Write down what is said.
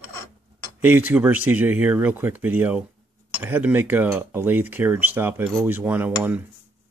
Hey YouTubers, TJ here, real quick video. I had to make a lathe carriage stop. I've always wanted one.